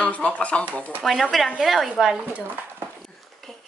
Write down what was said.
Nos hemos pasado un poco. Bueno, pero han quedado igualito.